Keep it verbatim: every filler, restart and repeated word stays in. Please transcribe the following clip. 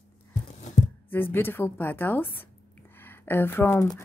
These beautiful petals uh, from.